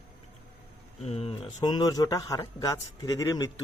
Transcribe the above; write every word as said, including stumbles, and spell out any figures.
সৌন্দর্যটা হারায়, গাছ ধীরে ধীরে মৃত্যু।